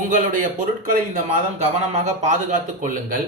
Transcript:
உங்களுடைய பொருட்களை இந்த மாதம் கவனமாக பாதுகாத்துக் கொள்ளுங்கள்.